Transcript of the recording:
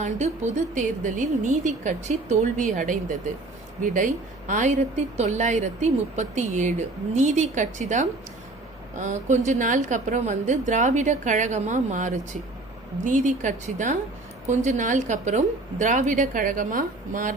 ஆண்டு பொது தேர்தலில் நீதி கட்சி தோல்வி அடைந்தது? விடை 1937. நீதி கட்சி தான் கொஞ்ச நாளுக்கு அப்புறம் வந்து திராவிட கழகமாக மாறுச்சு. நீதி கட்சி தான் கொஞ்ச நாளுக்கு அப்புறம் திராவிட கழகமாக.